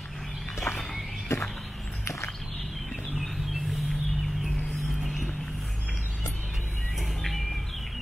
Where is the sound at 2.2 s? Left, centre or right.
Centre.